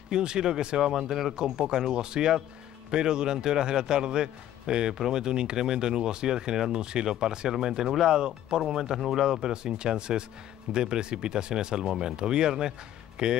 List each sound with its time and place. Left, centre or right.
0.1 s a man's voice: right
0.7 s speech: centre
1.3 s a man's voice: right